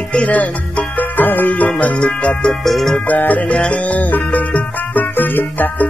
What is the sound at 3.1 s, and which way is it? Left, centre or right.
Music, left.